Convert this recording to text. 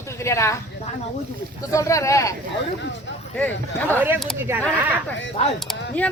கொடுத்துருக்கிறியாடா? நான் ஊத்தி சொல்றாரு. அவரே குத்திட்டாரா? நீ.